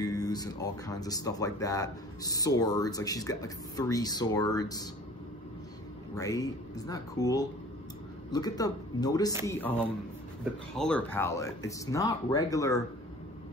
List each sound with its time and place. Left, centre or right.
0.0 s speech: centre
6.1 s speech: centre
10.8 s speech: centre